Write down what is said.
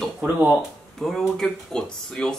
これは結構強。